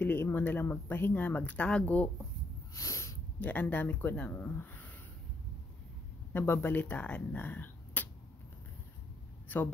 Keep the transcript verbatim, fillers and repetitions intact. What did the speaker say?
Piliin mo na lang magpahinga, magtago. Kaya ang dami ko nang nababalitaan na. Sobrang.